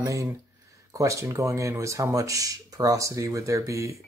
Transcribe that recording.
Main question going in was how much porosity would there be?